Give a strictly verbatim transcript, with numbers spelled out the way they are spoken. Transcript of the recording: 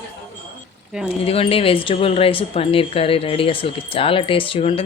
ఇదిగోండి vegetable rice paneer curry ready. అసలుకి చాలా టేస్టీగా ఉంటుంది.